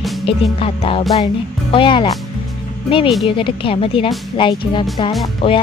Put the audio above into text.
ඉතින් කතාව බලන්නේ ඔයාලා මේ වීඩියෝ එකට කැමති නම් ලයික් එකක් දාලා ඔයා.